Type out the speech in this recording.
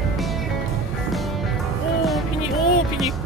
오, 피니, 오, 피니.